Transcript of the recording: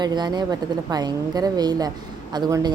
കഴുകാനേ പറ്റത്തില്ല, ഭയങ്കര വെയിലാണ്. അതുകൊണ്ട്.